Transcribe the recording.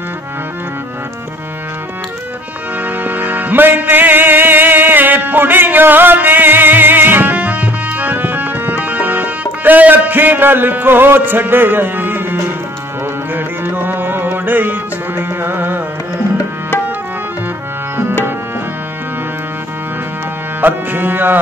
مہندی کڑیاں دی تے اکھیں نال لکو چھڈیا ای، او کیہڑی لوڑ ای چھریاں۔ اکھیاں۔